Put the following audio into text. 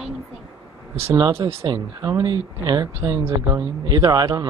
It's another thing. How many airplanes are going in? Either I don't know.